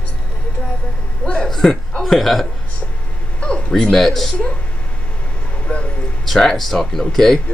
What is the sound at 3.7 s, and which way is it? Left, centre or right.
Speech, centre.